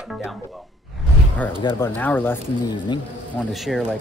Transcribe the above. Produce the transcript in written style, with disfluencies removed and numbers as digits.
Down below. All right, we got about an hour left in the evening. I wanted to share like